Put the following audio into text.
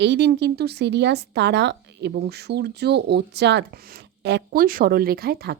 এই দিন কিন্তু সিরিয়াস তারা এবং সূর্য ও চাঁদ একই সরলরেখায় থাকে।